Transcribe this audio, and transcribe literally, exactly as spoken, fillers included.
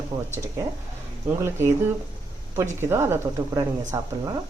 வச்சுருக்கேன். உங்களுக்கு எது பிடிக்குதோ அதை தொட்டு கூட நீங்கள் சாப்பிட்லாம்.